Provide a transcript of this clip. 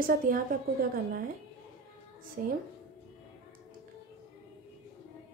साथ यहाँ पे आपको क्या करना है, सेम।